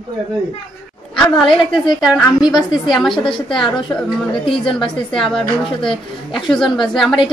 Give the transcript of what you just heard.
আর ভালোই লাগতেছে, কারণ আমি বাঁচতেছি, আমার সাথে সাথে আরো 30 জন বাঁচতেছে, আবার ভবিষ্যতে 100 জন বাঁচবে। আমার এটা।